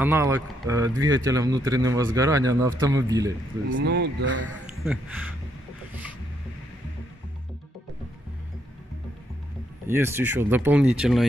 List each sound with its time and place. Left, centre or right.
0.0 s a man's voice: centre
3.7 s speech: right
9.8 s speech: centre